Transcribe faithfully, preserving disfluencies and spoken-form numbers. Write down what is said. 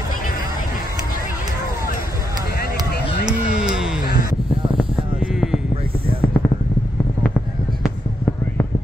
Jeez. Jeez.